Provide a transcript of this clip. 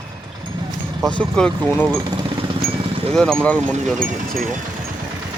பசுக்களுக்கு உணவு ஏதோ நம்மளால் முடிஞ்ச அளவுக்கு செய்வோம்.